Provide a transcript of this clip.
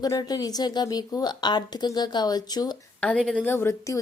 నిజంగా మీకు ఆర్థికంగా కావచ్చు, అదేవిధంగా వృత్తి.